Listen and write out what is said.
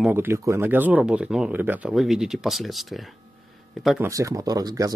Могут легко и на газу работать, но, ребята, вы видите последствия. И так на всех моторах с газом.